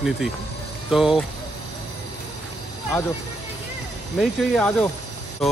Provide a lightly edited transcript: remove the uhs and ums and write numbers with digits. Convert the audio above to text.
नहीं थी तो आ जाओ, नहीं चाहिए आ जाओ।